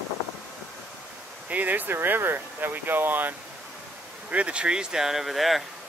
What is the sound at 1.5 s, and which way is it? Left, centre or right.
Speech, right.